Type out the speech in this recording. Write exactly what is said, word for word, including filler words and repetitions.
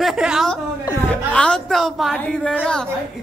आओ, आओ तो पार्टी देगा।